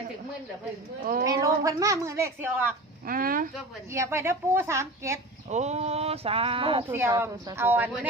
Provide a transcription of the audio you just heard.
โอ้ แม่โลเพิ่นมามือเลขสิออก เหยียบไว้เด้อปู37 โอ้สาธุ ลูกเสียว สาธุสาธุ เอาอัน